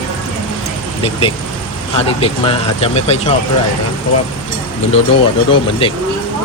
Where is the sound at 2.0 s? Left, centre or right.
Centre.